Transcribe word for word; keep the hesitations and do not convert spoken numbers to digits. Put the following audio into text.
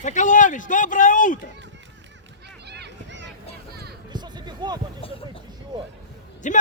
Соколович, доброе утро! Ти що, собі гол хочеш забити чи що?